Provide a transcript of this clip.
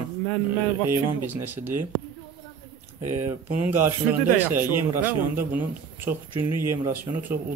Mən heyvan biznesidir. Bunun qarşılığında isə yem rasionunda bunun çox günlük yem rasionu çox.